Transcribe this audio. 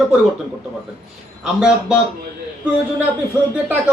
পরিবর্তন করতে পারবেন। আমরা বা প্রয়োজনে আপনি ফেরত দিয়ে টাকা।